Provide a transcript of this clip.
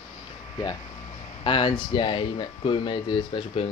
Yeah. And yeah, Gru made a special appearance.